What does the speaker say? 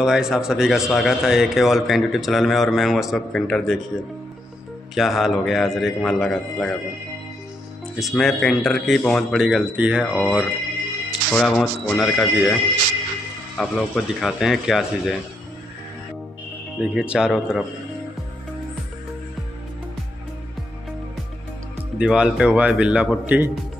Guys, आप सभी का स्वागत है AK all paint YouTube channel में और मैं हूं अशोक पेंटर। देखिए क्या हाल हो गया आज, रेगमाल लगा लगा। इसमें पेंटर की बहुत बड़ी गलती है और थोड़ा बहुत ओनर का भी है। आप लोगों को दिखाते हैं क्या चीज़ है। देखिए चारों तरफ दीवार पे हुआ है बिल्ला पुट्टी।